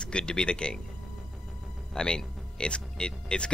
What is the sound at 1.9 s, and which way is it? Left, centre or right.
Speech, left.